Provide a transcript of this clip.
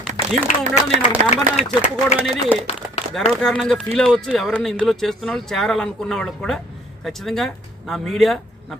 దీంట్లో ఉండడం, నేను ఒక మెంబర్ని చెప్పుకోవడం అనేది గర్వకారణంగా ఫీల్ అవ్వచ్చు. ఎవరన్నా ఇందులో చేస్తున్న వాళ్ళు, చేరాలనుకున్న వాళ్ళకి కూడా ఖచ్చితంగా నా మీడియా, నా